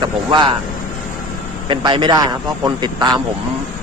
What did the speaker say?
แต่ผมว่า เป็นไปไม่ได้ครับเพราะคนติดตามผม